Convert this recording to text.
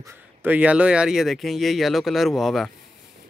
तो येलो यार ये देखें, ये येलो कलर हुआ हुआ है।